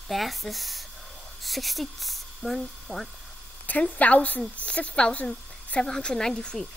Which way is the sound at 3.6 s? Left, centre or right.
Left.